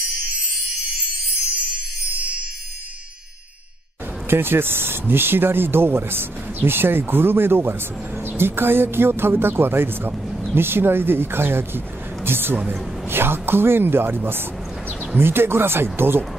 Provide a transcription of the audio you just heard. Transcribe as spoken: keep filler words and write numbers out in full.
ケンシです。西成動画です。西成グルメ動画です。イカ焼きを食べたくはないですか？西成でイカ焼き、実はね、ひゃくえんであります。見てください、どうぞ。